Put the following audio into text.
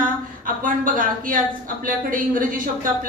आपण बघा की आज आपल्याकडे इंग्रजी शब्द आपल्या.